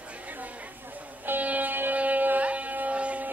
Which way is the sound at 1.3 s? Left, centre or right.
Right.